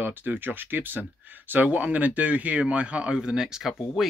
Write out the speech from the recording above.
To do with Josh Gibson. So what I'm going to do here in my hut over the next couple of weeks.